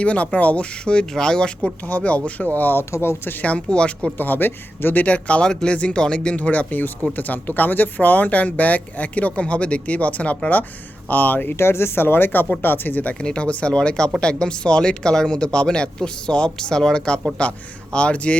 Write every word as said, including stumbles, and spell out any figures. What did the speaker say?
নেবেন আপনার অবশ্যই ড্রাই ওয়াশ করতে হবে অবশ্যই, অথবা হচ্ছে শ্যাম্পু ওয়াশ করতে হবে, যদি এটার কালার গ্লেজিংটা অনেক দিন ধরে আপনি ইউজ করতে চান। তো কামিজের front and back একই রকম হবে, দেখতেই পাচ্ছেন আপনারা। আর এটার যে সালোয়ারের কাপড়টা আছে, যে দেখেন, এটা হবে সালোয়ারের কাপড়টা, একদম সলিড কালারের মধ্যে পাবেন, এত সফট সালোয়ারের কাপড়টা। আর যে